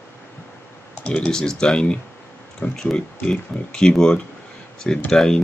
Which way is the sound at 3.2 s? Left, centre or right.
Centre.